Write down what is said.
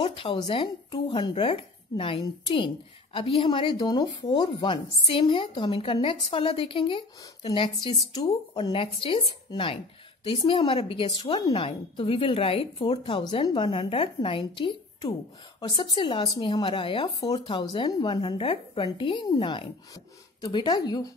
4219। अब ये हमारे दोनों 4 1 सेम है, तो हम इनका नेक्स्ट वाला देखेंगे। तो next is 2 और नेक्स्ट is 9, तो इसमें हमारा बिगेस्ट हुआ 9, तो we will write 4192 और सबसे लास्ट में हमारा आया 4129। तो बेटा यू